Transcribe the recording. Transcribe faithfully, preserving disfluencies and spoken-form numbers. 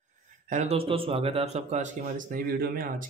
Hello दोस्तों, स्वागत है आप सबका आज की हमारी इस नई वीडियो में। आज।